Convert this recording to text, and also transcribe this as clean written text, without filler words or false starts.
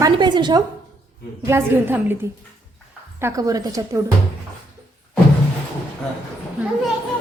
पाणी प्यायचं ना शाहू? ग्लास घेऊन थांबली ती. टाका बरं त्याच्यात तेवढं.